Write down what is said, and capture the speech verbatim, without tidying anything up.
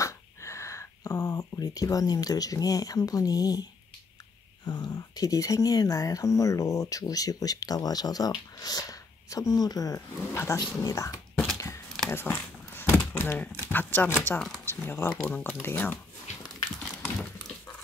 어, 우리 디바님들 중에 한 분이 어, 디디 생일날 선물로 주시고 싶다고 하셔서 선물을 받았습니다. 그래서 오늘 받자마자 지금 열어보는 건데요.